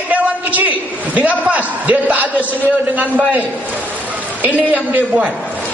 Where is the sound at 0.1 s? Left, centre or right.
Right.